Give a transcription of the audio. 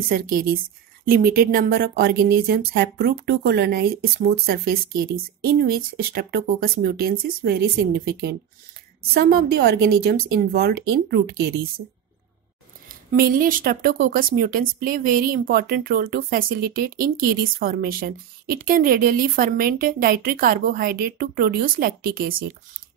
Caries. Limited number of organisms have proved to colonize smooth surface caries, in which Streptococcus mutans is very significant. Some of the organisms involved in root caries. Mainly Streptococcus mutans play very important role to facilitate in caries formation. It can readily ferment dietary carbohydrate to produce lactic acid.